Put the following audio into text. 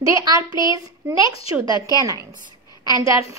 They are placed next to the canines and are